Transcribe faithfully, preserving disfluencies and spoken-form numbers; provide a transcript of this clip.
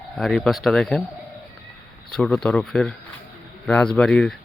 আর এই পাশটা দেখেন, ছোট তরফের রাজবাড়ির।